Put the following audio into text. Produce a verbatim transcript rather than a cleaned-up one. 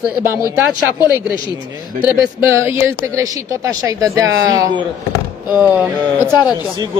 M-am uitat și acolo e greșit. Trebuie, este greșit, tot așa îi dădea. Sigur, uh, îți arăt eu. Sigur.